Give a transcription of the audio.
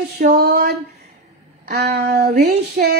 Sean, Rachel,